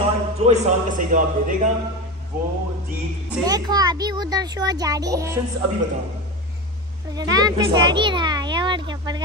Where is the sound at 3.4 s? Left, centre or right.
Centre.